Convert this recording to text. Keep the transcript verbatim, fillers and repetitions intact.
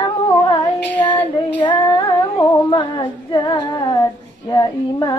Muayyad ya Mumajjad ya Imam.